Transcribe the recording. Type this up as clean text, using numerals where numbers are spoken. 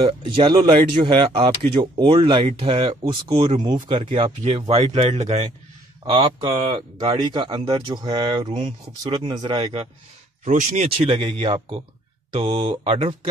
Yellow light जो है आपकी जो ओल्ड लाइट है उसको रिमूव करके आप ये वाइट लाइट लगाएं, आपका गाड़ी का अंदर जो है रूम खूबसूरत नज़र आएगा, रोशनी अच्छी लगेगी आपको। तो ऑर्डर।